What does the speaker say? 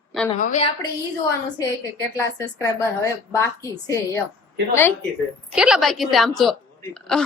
અને હવે આપણે ઈ જોવાનું છે કે કેટલા સબસ્ક્રાઇબર હવે બાકી છે એમ. નહીં? કેટલા બાકી છે? આમ જો.